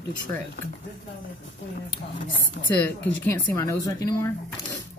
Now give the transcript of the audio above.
The trick to, because you can't see my nose ring anymore.